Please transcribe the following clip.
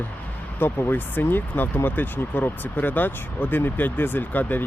Топовий Сценік на автоматичній коробці передач, 1,5 дизель К9.